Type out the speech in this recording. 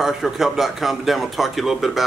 PowerStrokeHelp.com. Today I'm going to talk to you a little bit about